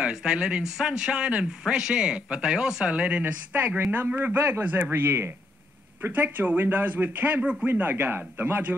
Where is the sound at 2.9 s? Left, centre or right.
Right.